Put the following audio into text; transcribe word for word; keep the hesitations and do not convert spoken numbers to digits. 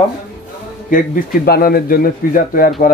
Cake biscuit বানানোর জন্য, pizza তৈরি করার।